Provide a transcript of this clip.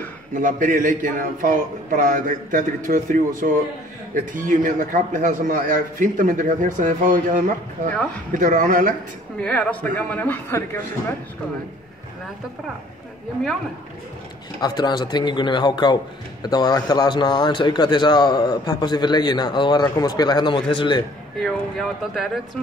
Náttúrulega byrja leikinn að fá bara, þetta er ekki 2-3 og svo er 10 mínútna kafli þar sem að, já, 15 mínútur hjá þér sem þið fáið ekki á þeim mark. Það hlýtur að vera ánægjulegt. Mjög, er alltaf gaman ef maður fær ekki á sig mörk, sko, en þetta er bara, ég er mjög ánægð. Aftur aðeins að tengingunni við HK, þetta var væntanlega svona aðeins auka til þess að peppa sig fyrir leikinn að þú værir að koma að spila hérna á móti þessu liði. Jú, já, dálítið erfitt svona.